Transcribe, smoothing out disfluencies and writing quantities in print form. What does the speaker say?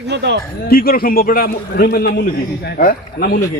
কি করে সম্ভব? এটা রহিমের নাম নাকি? হ্যাঁ, নাম নাকি?